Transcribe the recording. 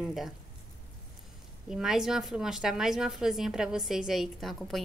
Linda. E mais uma flor, mostrar mais uma florzinha pra vocês aí que estão acompanhando.